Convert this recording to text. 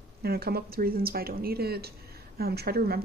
Come up with reasons why I don't need it. Try to remember.